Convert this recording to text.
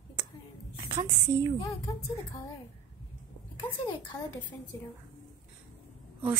I can't see you. Yeah, I can't see the color. I can't see the color difference, you know. Oh.